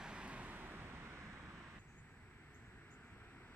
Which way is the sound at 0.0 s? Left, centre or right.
Centre.